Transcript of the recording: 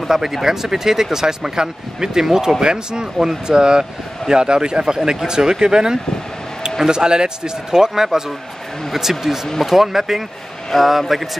Und dabei die Bremse betätigt. Das heißt, man kann mit dem Motor bremsen und ja, dadurch einfach Energie zurückgewinnen. Und das allerletzte ist die Torque Map, also im Prinzip dieses Motorenmapping. Da gibt es